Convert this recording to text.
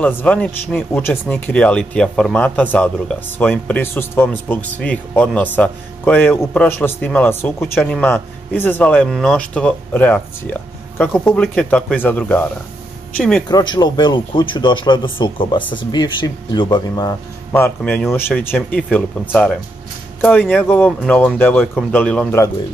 Zvanični učesnik rijalitija formata Zadruga. Svojim prisustvom zbog svih odnosa koje je u prošlosti imala sa ukućanima, izazvala je mnoštvo reakcija, kako publike, tako i zadrugara. Čim je kročila u Belu kuću, došlo je do sukoba sa bivšim ljubavima Markom Janjuševićem i Filipom Carem, kao i njegovom novom devojkom Dalilom Dragojević.